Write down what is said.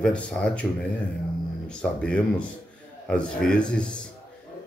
Versátil, né? Não sabemos, às vezes.